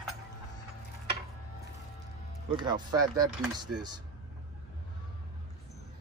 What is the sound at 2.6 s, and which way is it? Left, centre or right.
Speech, centre.